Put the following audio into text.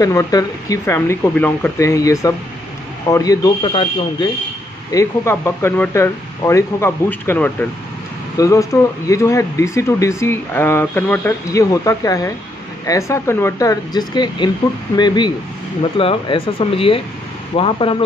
Converter की family को belong करते हैं ये सब। और ये दो प्रकार के होंगे, एक होगा बक कन्वर्टर और एक होगा बूस्ट कन्वर्टर। तो दोस्तों ये जो है DC to DC converter, ये होता क्या है, ऐसा कन्वर्टर जिसके इनपुट में भी, मतलब ऐसा समझिए वहाँ पर हम लोग।